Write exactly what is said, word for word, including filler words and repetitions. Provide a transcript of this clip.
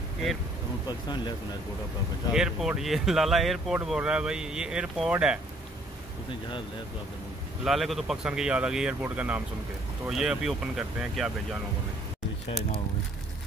Air Pakistan airport, ये लाला airport बोल रहा है भाई, ये एयरपोर्ट है। लाले को तो पाकिस्तान की याद आ गई एयरपोर्ट का नाम सुन के। तो ये अभी ओपन करते हैं क्या भेजा लोगों ने। ना।